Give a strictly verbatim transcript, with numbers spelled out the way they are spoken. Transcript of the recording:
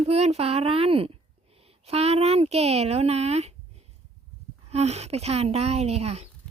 เพื่อนฟ้ารั่น ฟ้ารั่นแก่แล้วนะ ไปทานได้เลยค่ะ